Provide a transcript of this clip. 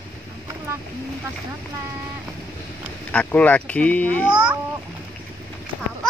Aku lagi mentas gaplek. Aku lagi.